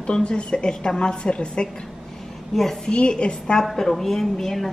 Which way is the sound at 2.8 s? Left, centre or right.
Left.